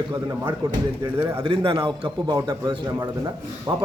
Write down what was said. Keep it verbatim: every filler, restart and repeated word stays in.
ಅದನ್ನು ಮಾಡಿಕೊಡ್ತೀವಿ ಅಂತ ಹೇಳಿದರೆ, ಅದರಿಂದ ನಾವು ಕಪ್ಪು ಬಾವುಟ ಪ್ರದರ್ಶನ ಮಾಡೋದನ್ನು ವಾಪಸ್.